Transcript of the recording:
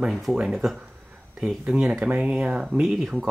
Màn hình phụ này nữa cơ. Thì đương nhiên là cái máy Mỹ thì không có.